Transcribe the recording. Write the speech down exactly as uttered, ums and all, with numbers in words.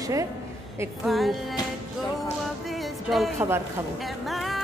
একটু জল খাবার খাবো।